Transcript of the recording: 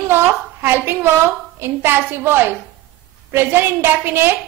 Of helping verb in passive voice. Present indefinite.